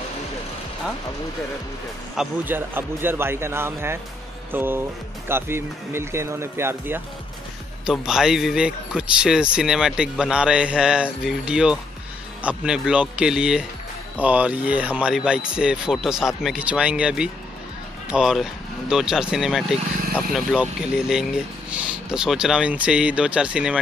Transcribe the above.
हाँ, अबूजर भाई का नाम है। तो काफ़ी मिल के इन्होंने प्यार दिया। तो भाई विवेक कुछ सिनेमैटिक बना रहे हैं वीडियो अपने ब्लॉग के लिए, और ये हमारी बाइक से फ़ोटो साथ में खिंचवाएंगे अभी, और दो चार सिनेमैटिक अपने ब्लॉग के लिए लेंगे। तो सोच रहा हूँ इनसे ही दो चार सिनेमैटिक।